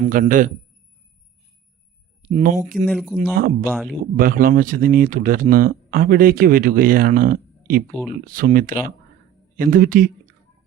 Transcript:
കണ്ട് നോക്കി നിൽക്കുന്ന ബാലു ബഹളം വെച്ചതിനെ തുടർന്ന് അവിടേക്ക് വരികയാണ് ഇപ്പോൾ സുമിത്ര. എന്തു പറ്റി?